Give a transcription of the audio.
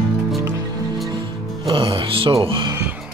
So.